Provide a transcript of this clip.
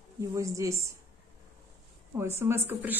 Его здесь. Ой, смс-ка пришла.